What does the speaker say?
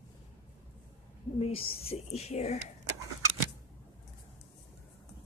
Let me see here.